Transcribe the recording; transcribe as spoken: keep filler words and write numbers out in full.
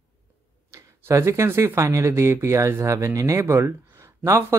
So as you can see, finally the A P Is have been enabled. Now for